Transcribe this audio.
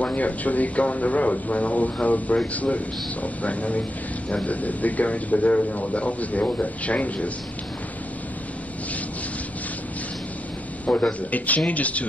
When you actually go on the road, when all hell breaks loose, sort of thing. I mean, you know, they go into bed early and all that. Obviously, all that changes. Or does it? It changes to